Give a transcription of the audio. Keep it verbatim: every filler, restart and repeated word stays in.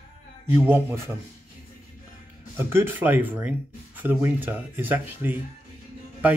you want with them. A good flavouring for the winter is actually